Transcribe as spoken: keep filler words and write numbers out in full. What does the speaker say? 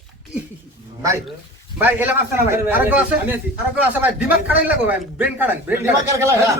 ভাই ভাই এলাম আছে না ভাই, আরেকটু আছে, আরেকটু আছে ভাই, দিমাগ খাড়াই লাগো ভাই, ব্রেন খাড়ান, ব্রেন খাড়ান। দিমাগের খেলা।